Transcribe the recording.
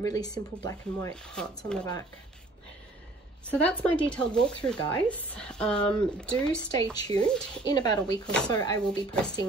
Really simple black and white hearts on the back. So that's my detailed walkthrough, guys. Do stay tuned. In about a week or so, I will be posting